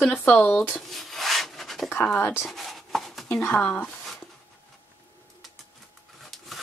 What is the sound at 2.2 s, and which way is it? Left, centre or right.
Speech, left.